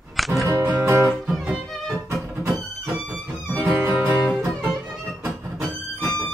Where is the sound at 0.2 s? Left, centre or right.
Centre.